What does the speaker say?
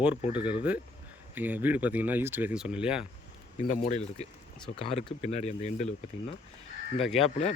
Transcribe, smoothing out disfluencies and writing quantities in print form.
போர் போட்டுக்கிறது. நீங்கள் வீடு பார்த்தீங்கன்னா ஈஸ்ட் ஃபேஸிங் சொன்னேன் இல்லையா, இந்த மூலையில் இருக்குது. ஸோ காருக்கு பின்னாடி அந்த எண்டில் பார்த்தீங்கன்னா இந்த கேப்பில்.